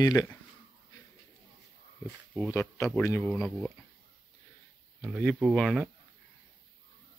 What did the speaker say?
പൂ തൊട്ടാ പൊഴിഞ്ഞു പോകുന്ന പൂവാ. ഈ പൂവാണ്.